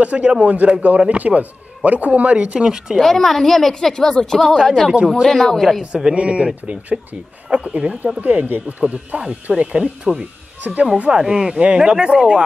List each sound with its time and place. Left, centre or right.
0.0 s speech: right
2.6 s speech: centre
3.0 s a woman's voice: centre
4.6 s speech: centre
6.1 s speech: right
8.2 s speech: right; by 10.2 s centre
10.6 s speech: right
11.1 s speech: centre